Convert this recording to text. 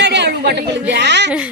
அழுவ மாட்டேங்குது.